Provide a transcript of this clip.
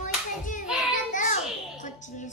もう一回10秒経ったらこっちに。